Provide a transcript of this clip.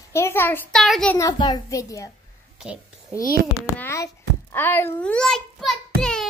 Here's our starting of our video. Okay, please smash our like button.